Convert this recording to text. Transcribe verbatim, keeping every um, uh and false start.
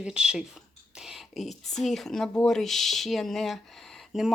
Відшив. І ці набори ще не, не.